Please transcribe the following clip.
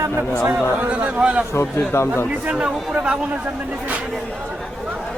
এখানে আমরা সবজির দাম জানতে। উপরে বাগুনের সামনে নিচে।